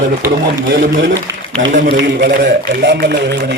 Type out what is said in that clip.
குடும்பம் மேலும் மேலும் நல்ல முறையில் வளர எல்லாம் வல்ல இறைவனை.